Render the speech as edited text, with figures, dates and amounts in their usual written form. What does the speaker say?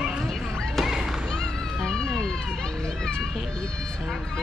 I know you do, but you can't eat the same thing.